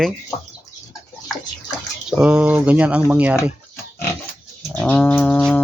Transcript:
So, ganyan ang mangyari.